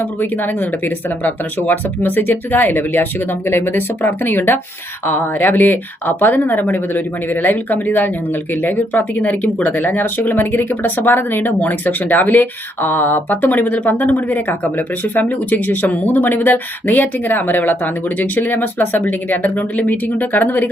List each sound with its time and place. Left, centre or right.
0.2 s speech: left